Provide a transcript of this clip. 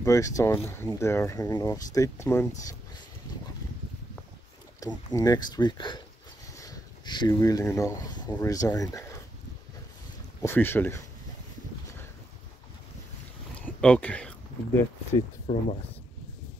Based on their statements, next week she will resign officially. Okay, that's it from us.